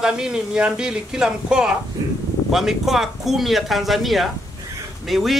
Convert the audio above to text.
Wadhamini 200 kila mkoa kwa mikoa 10 ya Tanzania, miwili.